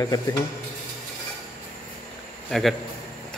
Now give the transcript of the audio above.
करते हैं। अगर।